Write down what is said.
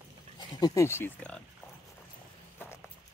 She's gone.